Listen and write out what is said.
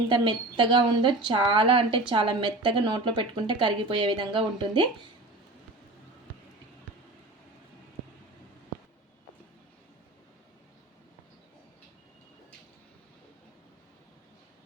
ఎంత మెత్తగా ఉందో, చాలా అంటే చాలా మెత్తగా నోట్లో పెట్టుకుంటే కరిగిపోయే విధంగా ఉంటుంది.